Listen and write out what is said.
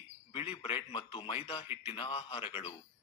ಬಿಳಿ ಬ್ರೆಡ್ ಮತ್ತು ಮೈದಾ ಹಿಟ್ಟಿನ ಆಹಾರಗಳು.